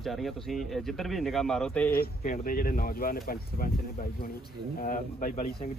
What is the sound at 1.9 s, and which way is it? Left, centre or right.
Speech, left.